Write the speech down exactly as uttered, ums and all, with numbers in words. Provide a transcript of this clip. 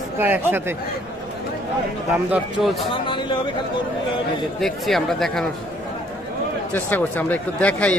একসাথে দাম দর চলছে, এই যে দেখছি আমরা, দেখানোর চেষ্টা করছি, আমরা একটু দেখাই।